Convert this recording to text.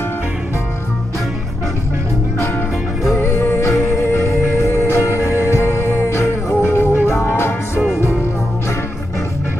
Hey, hold on so long.